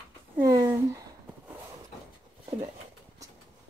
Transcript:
And put it.